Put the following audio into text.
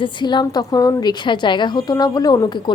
ছিলাম তখন রিক্সায় জায়গা হতো না বলে অনুকে।